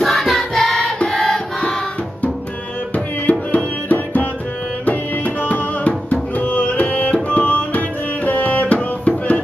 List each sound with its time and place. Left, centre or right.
0.0 s music: centre
3.3 s music: left